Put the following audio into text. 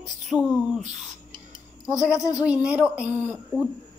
No se gasten su dinero en